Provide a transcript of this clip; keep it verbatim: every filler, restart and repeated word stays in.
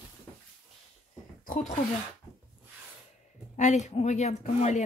Trop trop bien. Allez, on regarde comment elle est.